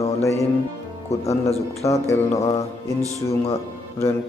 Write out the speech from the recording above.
Naw leiin kut an la zuk thlak el naw a, in sunga ren.